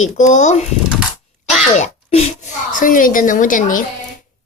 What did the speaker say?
그리고 아이고야. 손을 다 넘어졌네요.